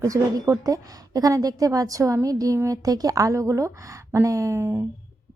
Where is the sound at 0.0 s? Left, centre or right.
Right.